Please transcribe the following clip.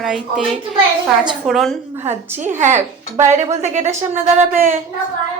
কড়াইতে পাঁচ ফোড়ন ভাজছি। হ্যাঁ, বাইরে বলতে গেটের সামনে দাঁড়াবে।